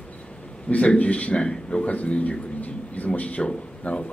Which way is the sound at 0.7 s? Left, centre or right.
Left.